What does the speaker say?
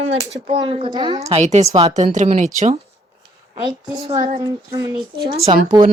మర్చిపోను కదా. అయితే స్వాతంత్ర్యమునిచ్చు. అయితే స్వాతంత్రమునిచ్చు. సంపూర్ణ.